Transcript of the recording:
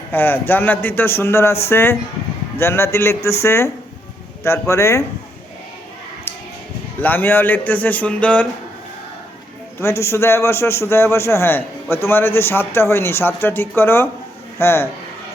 হ্যাঁ, জান্নাতি তো সুন্দর আসছে, জান্নাতি লিখতেছে। তারপরে লামিয়াও লিখতেছে সুন্দর। তুমি একটু সুদায় বসো, সুদায় বসো। হ্যাঁ, ওই তোমার ওই যে 7টা হয়নি, 7টা ঠিক করো। হ্যাঁ।